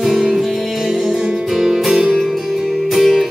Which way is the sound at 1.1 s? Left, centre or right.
Centre.